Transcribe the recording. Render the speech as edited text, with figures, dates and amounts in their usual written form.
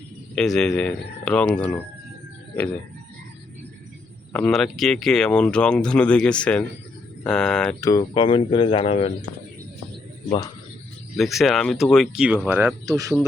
এই যে এই যে রংধনু, এই যে আপনারা কে কে এমন রংধনু দেখেছেন একটু কমেন্ট করে জানাবেন। বাহ, দেখছেন, আমি তো কই কি ব্যাপার এত সুন্দর।